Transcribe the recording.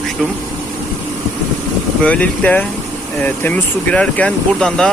Böylelikle temiz su girerken buradan da.